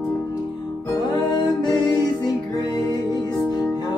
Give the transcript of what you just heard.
Amazing grace, how